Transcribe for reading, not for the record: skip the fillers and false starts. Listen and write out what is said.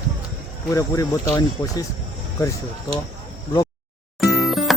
પૂરેપૂરી બતાવવાની કોશિશ કરીશું. તો બ્લોગ.